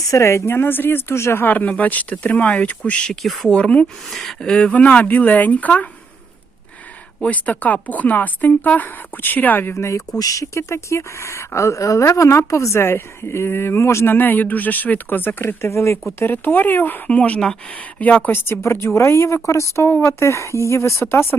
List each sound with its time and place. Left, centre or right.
0.1 s speech: left
1.5 s speech: left
3.2 s speech: centre
3.5 s speech: centre
4.1 s speech: centre
4.5 s speech: left
7.2 s speech: left
10.2 s speech: left
14.1 s speech: left
15.6 s speech: left
16.1 s speech: left
18.3 s speech: left